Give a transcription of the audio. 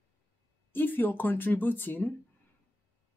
If you're contributing.